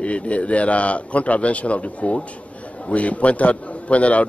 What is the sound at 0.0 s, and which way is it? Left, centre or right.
A man's voice, left.